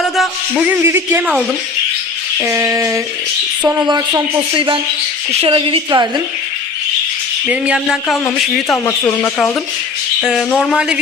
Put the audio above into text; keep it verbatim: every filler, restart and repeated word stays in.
Arada bugün Vivit yem aldım. Ee, son olarak son postayı ben kuşlara Vivit verdim. Benim yemden kalmamış, Vivit almak zorunda kaldım. Ee, normalde.